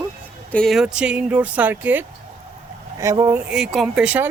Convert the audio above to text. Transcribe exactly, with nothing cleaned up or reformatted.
তো এই হচ্ছে ইনডোর সার্কিট এবং এই কম্প্রেসার।